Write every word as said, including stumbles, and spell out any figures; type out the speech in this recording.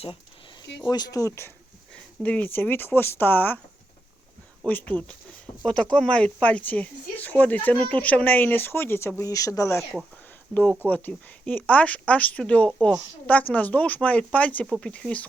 Ось тут, дивіться, від хвоста, ось тут. Отако мають пальці сходитися. Ну тут ще в неї не сходяться, бо їй ще далеко до окотів. І аж аж сюди, о, так наздовж мають пальці попід хвіст.